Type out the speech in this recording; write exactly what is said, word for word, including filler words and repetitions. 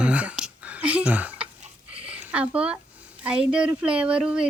അപ്പോൾ അതിന്റെ ഒരു ഫ്ലേവറും.